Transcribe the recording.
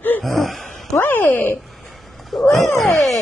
Ouais. Ouais.